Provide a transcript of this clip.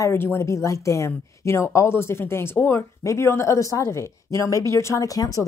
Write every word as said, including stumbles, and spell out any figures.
You want to be like them, you know, all those different things. Or maybe you're on the other side of it. You know, maybe you're trying to cancel.